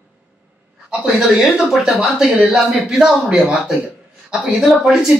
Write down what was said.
அப்ப இதுல எழுதப்பட்ட வார்த்தைகள் எல்லாமே பிதாவுடைய வார்த்தைகள். அப்ப இதுல படிச்சு